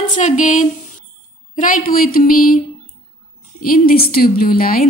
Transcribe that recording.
Once again, write with me. In these two blue line.